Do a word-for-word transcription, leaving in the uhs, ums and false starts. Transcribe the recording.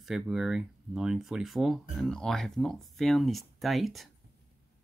February nineteen forty-four, and I have not found this date.